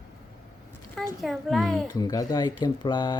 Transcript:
I can fly. 둥가도 I can fly.